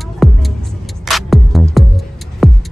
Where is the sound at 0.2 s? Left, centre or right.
Centre.